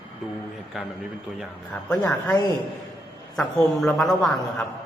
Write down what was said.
ดูเหตุการณ์แบบนี้เป็นตัวอย่าง ครับก็อยากให้ สังคมระมัดระวังครับ